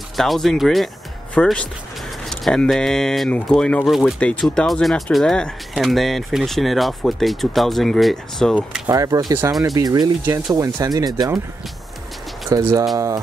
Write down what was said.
1000 grit first, and then going over with a 2000 after that, and then finishing it off with a 2000 grit. So all right, broskies, I'm gonna be really gentle when sanding it down, because